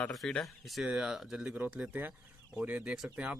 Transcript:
Starter feed है, इससे जल्दी ग्रोथ लेते हैं। और ये देख सकते हैं आप।